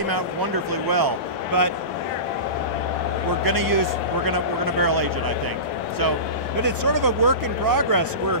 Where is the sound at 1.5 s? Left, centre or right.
Right.